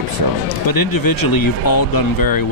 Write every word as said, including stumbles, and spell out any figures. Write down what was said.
So. But individually, you've all done very well.